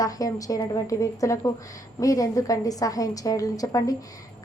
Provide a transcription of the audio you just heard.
సహాయం చేయనటువంటి వ్యక్తులకు మీరెందుకండి సహాయం చేయాలని చెప్పండి.